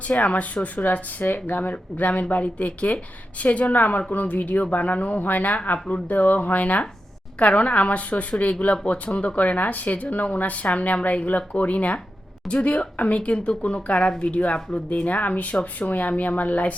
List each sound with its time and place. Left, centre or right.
0.1 s a woman's voice: left